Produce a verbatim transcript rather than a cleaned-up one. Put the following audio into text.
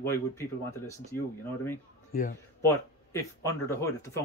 Why would people want to listen to you? You know what I mean? Yeah. But if under the hood, if the